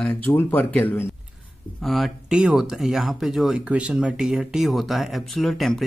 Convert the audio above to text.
Joule per kelvin. T होता है, यहाँ पे जो इक्वेशन में टी है, टी होता है एब्सोल्यूट।